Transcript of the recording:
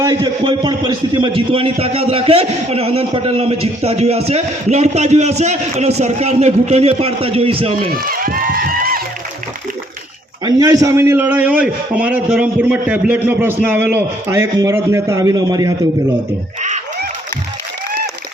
છે કોઈ પણ પરિસ્થિતિમાં જીતવાની તાકાત રાખે અને અનંત પટેલને અમે જીતતા જોયા છે, લડતા જોયા છે અને સરકારને ઘૂંટણીએ પાડતા જોઈ છે અમે. અન્યાય સામેની લડાઈ હોય. અમારા ધરમપુરમાં ટેબ્લેટનો પ્રશ્ન આવેલો, આ એક મરદ નેતા આવીને અમારી હાથે ઉભેલો હતો.